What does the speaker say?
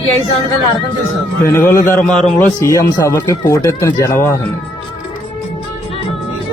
5 సంవత్సరాలు నరకం చూసాం. పెనుగొల్లు ధర్మారంలో సీఎం సభకి పోటెత్తిన జనవాహిని.